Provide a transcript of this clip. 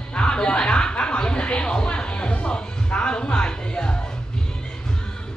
Đó, đúng rồi đó, đó ngồi giống nãy ổn á. Đúng không? Đó, đúng rồi. Thì.